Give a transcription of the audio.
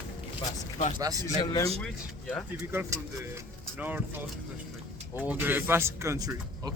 Basque. Basque It's a language typical from the north of Spain. The Basque Country.